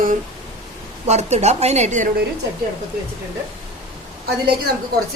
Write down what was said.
വറുത്തിടാം. അതിനായിട്ട് ഞാനിവിടെ ഒരു ചട്ടി അടുപ്പത്ത് വെച്ചിട്ടുണ്ട്. അതിലേക്ക് നമുക്ക് കുറച്ച്